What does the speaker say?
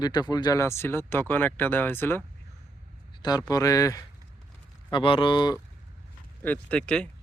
দুইটা ফুল জালে আসছিল, তখন একটা দেওয়া হয়েছিল। তারপরে আবারও এর থেকে।